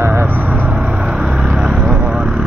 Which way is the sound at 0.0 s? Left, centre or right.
Right.